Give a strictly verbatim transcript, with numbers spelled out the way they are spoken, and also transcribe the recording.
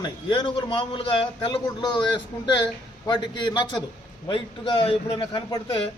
ఏనుగులు మామూలుగా తెల్లగుడ్లు వేసుకుంటే వాటికి నచ్చదు. వైట్గా ఎప్పుడైనా కనపడితే.